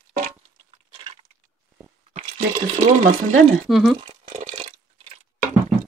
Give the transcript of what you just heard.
Pek de sulu olmasın, değil mi? Hı hı.